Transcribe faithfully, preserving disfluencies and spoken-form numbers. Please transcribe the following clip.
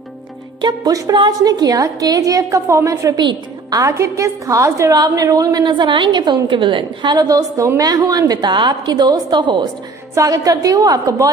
क्या पुष्पराज ने किया के जी एफ का फॉर्मेट रिपीट? आखिर किस खास डरावने रोल में नजर आएंगे फिल्म के विलन? हेलो दोस्तों, मैं हूं अन्विता, आपकी दोस्त और होस्ट। स्वागत करती हूं आपका।